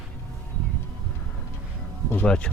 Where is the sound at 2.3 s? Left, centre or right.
Centre.